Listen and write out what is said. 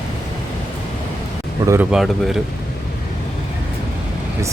ഇവിടെ ഒരുപാട് പേര്.